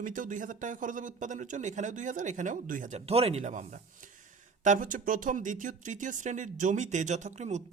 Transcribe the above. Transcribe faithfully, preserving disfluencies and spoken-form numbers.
জমিতেও দুই হাজার টাকা খরচ হবে উৎপাদনের জন্য, এখানেও দুই হাজার, এখানেও দুই হাজার ধরে নিলাম আমরা। তারপর হচ্ছে প্রথম, দ্বিতীয়, তৃতীয় শ্রেণীর জমিতে যথাক্রমে।